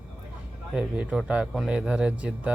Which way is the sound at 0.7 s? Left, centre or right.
Centre.